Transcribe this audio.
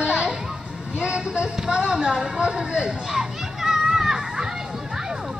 Nie wiem, czy to jest spalone, ale może być.